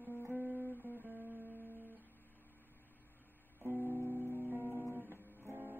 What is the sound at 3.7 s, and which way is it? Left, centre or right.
Music, right.